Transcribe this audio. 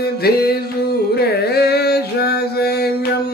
సురేశ సేవ్యం.